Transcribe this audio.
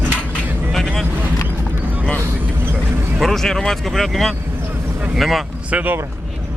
Питань нема? Нема. Порушення громадського порядку нема? Нема. Все добре.